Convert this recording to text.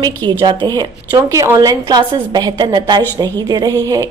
में किए जाते हैं। चूंकि ऑनलाइन क्लासेस बेहतर नताइज नहीं दे रहे हैं।